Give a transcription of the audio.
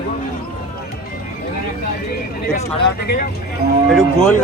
একটু গোল।